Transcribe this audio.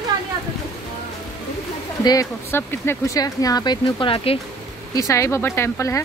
देखो सब कितने खुश है यहाँ पे इतने ऊपर आके। ये साईं बाबा टेम्पल है।